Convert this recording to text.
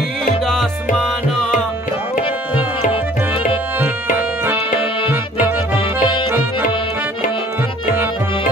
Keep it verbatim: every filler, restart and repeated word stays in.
آسمانا۔